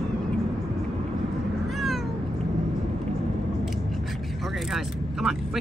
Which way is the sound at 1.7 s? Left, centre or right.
Centre.